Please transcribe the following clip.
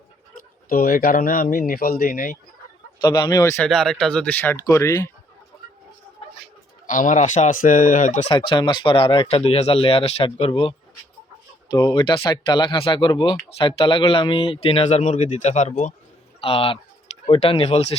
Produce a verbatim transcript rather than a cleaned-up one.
তো এই কারণে আমি নিফল দিই নাই। তবে আমি ওই সাইডে আরেকটা যদি শেড করি, আমার আশা আছে হয়তো চার ছয় মাস পরে আরও একটা দুই হাজার লেয়ারের শেড করব। তো ওইটা চারতলা খাঁচা করব, চারতলা করলে আমি তিন হাজার মুরগি দিতে পারবো। আর ওইটা নিফল।